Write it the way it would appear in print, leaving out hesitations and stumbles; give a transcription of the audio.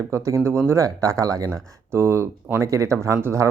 করতে কিন্তু বন্ধুরা টাকা লাগে না। তো অনেকের এটা ভ্রান্ত ধারণা।